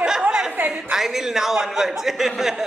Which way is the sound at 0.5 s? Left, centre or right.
Right.